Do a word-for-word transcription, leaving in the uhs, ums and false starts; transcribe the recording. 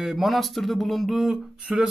Manastır'da bulunduğu süre